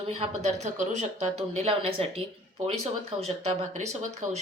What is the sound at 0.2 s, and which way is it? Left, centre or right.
Speech, right.